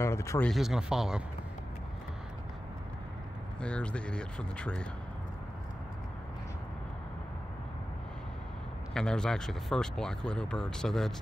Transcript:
Out of the tree, he's going to follow. There's the idiot from the tree. And there's actually the first black widowbird, so that's